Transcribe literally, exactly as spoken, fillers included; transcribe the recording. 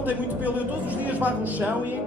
Tem muito pelo, eu todos os dias varro o chão e